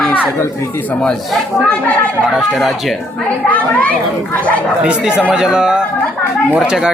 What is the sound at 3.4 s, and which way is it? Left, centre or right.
Speech, left.